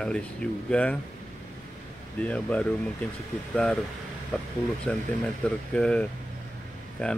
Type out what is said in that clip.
Juga dia baru mungkin sekitar 40 cm ke kanan.